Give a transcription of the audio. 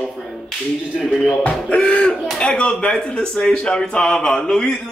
Girlfriend. He just didn't bring you up on the date. That goes back to the same shit we talking about. Louis.